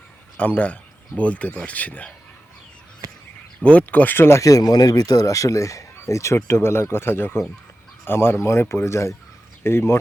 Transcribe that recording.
আমরা বলতে পারছি না। বহুত কষ্ট লাগে মনের ভিতর আসলে এই ছোট্টবেলার কথা যখন আমার মনে পড়ে যায়। এই।